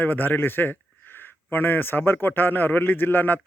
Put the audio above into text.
વધારેલી છે, પણ સાબરકાંઠા અને અરવલ્લી જિલ્લાના.